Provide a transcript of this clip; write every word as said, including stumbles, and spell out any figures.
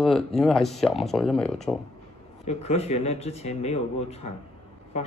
因为还小嘛，所以就没有做。就咳血呢，之前没有过喘。发。